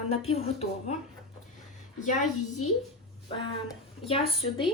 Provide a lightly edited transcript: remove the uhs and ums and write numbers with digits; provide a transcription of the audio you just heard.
Напівготова. Я сюди.